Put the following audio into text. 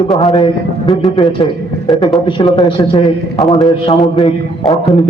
হারে বৃদ্ধি পেয়েছে। এতে গতিশীলতা এসেছে আমাদের সামগ্রিক অর্থনীতি।